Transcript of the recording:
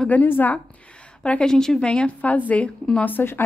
Organizar para que a gente venha fazer